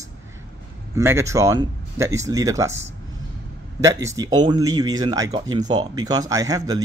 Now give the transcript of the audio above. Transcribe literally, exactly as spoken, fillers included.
Megatron that is leader class. That is the only reason I got him for, because I have the